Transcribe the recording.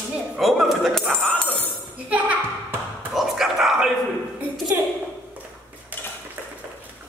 Ô, meu filho, tá catarrado? Olha os catarros aí, filho.